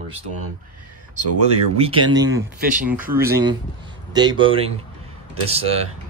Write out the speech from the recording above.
Storm. So whether you're weekending, fishing, cruising, day boating, this